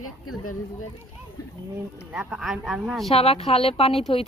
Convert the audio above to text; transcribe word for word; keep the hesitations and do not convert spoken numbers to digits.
সারা খালে পানি থই।